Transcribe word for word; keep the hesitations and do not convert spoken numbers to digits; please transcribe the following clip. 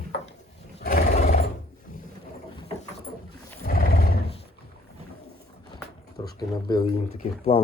Трошки набили їм таких планок.